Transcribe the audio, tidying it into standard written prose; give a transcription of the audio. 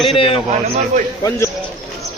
રૂપિયાનો ભાવ છે.